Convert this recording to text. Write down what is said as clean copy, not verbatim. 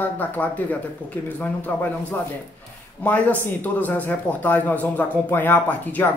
Da Claro TV, até porque mesmo nós não trabalhamos lá dentro. Mas assim, todas as reportagens nós vamos acompanhar a partir de agora.